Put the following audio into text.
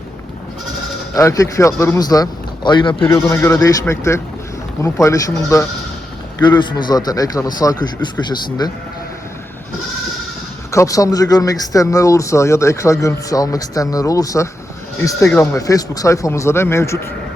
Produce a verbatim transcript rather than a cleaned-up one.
Erkek fiyatlarımız da ayına, periyoduna göre değişmekte. Bunun paylaşımını da görüyorsunuz zaten ekranın sağ köşe, üst köşesinde. Kapsamlıca görmek isteyenler olursa ya da ekran görüntüsü almak isteyenler olursa Instagram ve Facebook sayfamızda da mevcut.